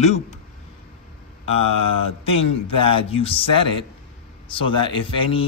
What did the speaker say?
Loop thing that you set it so that if any